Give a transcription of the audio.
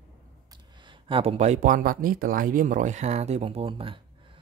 អា8000វ៉ាត់នេះតម្លៃវា150ទេបងប្អូនបាទ។